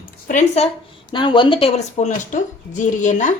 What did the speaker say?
Friends, ನಾನು 1 table ಸ್ಪೂನಷ್ಟು ಜೀರಿಗೆನ.